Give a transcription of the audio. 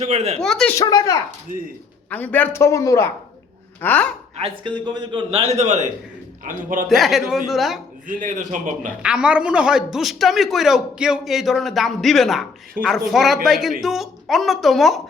করে দেন। 2500 টাকা। জি। আমি ব্যর্থ বন্ধুরা। হ্যাঁ, আজকে যদি কবিতা কেউ না নিতে পারে, আমি ফরহাদ দেখেন বন্ধুরা। জিন্দেগিতে সম্ভব না। আমার মনে হয় দুষ্টামি কইরাও কেউ এই ধরনের দাম দিবে না। আর ফরহাদ ভাই কিন্তু অন্যতম।